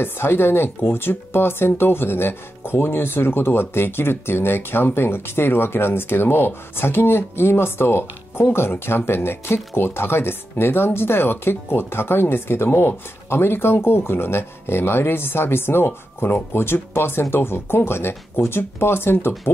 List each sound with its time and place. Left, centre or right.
0.0 s speech: left